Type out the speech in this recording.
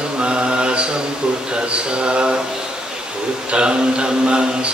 Sammāsambuddhassa. Buddhaṃ dhammaṃ